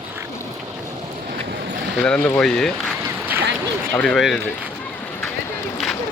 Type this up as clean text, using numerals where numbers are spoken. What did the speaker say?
இதுலேருந்து போய் அப்படி போயிடுது.